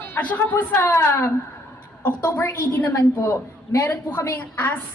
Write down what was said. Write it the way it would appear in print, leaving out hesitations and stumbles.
At saka po sa October 18 naman po, meron po kaming As